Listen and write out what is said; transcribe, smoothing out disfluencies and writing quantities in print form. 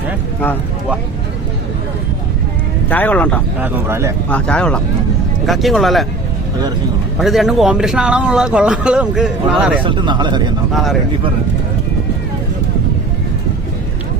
ആ. ചായ കൊള്ളാം കേട്ടോ. അല്ലേ? ആ, ചായ കൊള്ളാം, കക്കിയും കൊള്ളാം അല്ലേ? പക്ഷേ ഇത് രണ്ടും കോമ്പിനേഷൻ ആണോന്നുള്ളത് കൊള്ളാന്നുള്ളത് നമുക്ക് നാളെ അറിയാം. റിസൾട്ട് നാളെ അറിയാം. നാളെ അറിയാം.